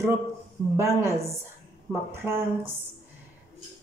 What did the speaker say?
Drop bangers, ma pranks.